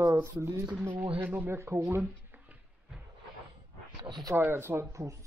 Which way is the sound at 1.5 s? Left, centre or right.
Right.